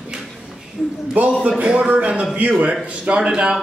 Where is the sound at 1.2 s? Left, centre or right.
Right.